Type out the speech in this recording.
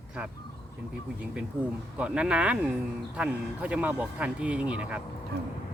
ครับ เป็นผีผู้หญิงเป็นภูมิก็นานๆท่านเขาจะมาบอกท่านที่อย่างนี้นะครับ ครับ